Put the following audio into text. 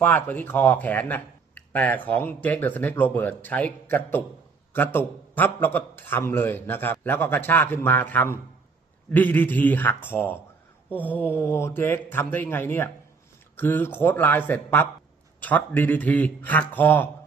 ฟาดไปที่คอแขนนะแต่ของเจคเดอะสเน็กโรเบิร์ตใช้กระตุกกระตุกพับแล้วก็ทำเลยนะครับ แล้วก็กระชากขึ้นมาทำ DDT หักคอ โอ้โห เจคทำได้ไงเนี่ย คือ clothesline เสร็จปั๊บช็อต DDT หักคอ